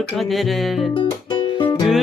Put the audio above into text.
Kadere.